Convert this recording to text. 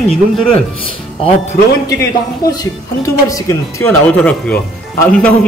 이놈들은 브라운끼리도 한 번씩 한두 마리씩은 튀어나오더라고요. 안 나온.